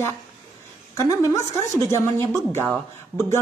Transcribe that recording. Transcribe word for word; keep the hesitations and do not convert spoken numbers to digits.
Karena memang sekarang sudah zamannya begal. Begal.